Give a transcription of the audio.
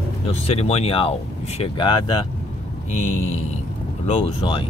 Meu cerimonial de chegada em Lousões.